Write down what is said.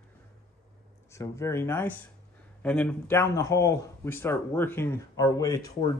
So very nice. And then down the hall, we start working our way toward